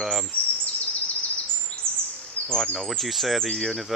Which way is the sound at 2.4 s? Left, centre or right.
Left.